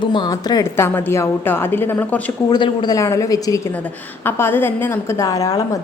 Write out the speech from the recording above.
മാത്രം എടുത്താൽ മതിയാവും കേട്ടോ. അതിൽ നമ്മൾ കുറച്ച് കൂടുതലാണല്ലോ വെച്ചിരിക്കുന്നത്. അപ്പോൾ അത് തന്നെ നമുക്ക് ധാരാളം മതി.